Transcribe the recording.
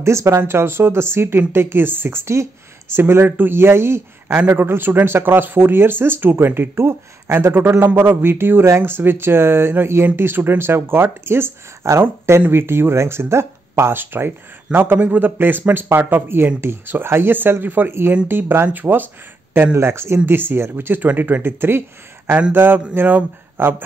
This branch also the seat intake is 60, similar to EIE, and the total students across 4 years is 222, and the total number of VTU ranks which ENT students have got is around 10 VTU ranks in the past, right? Now coming to the placements part of ENT. So highest salary for ENT branch was 10 lakhs in this year, which is 2023, and the